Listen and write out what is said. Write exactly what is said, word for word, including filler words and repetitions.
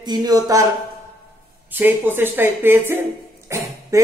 তিনিও তার সেই প্রচেষ্টায় পেয়েছেন।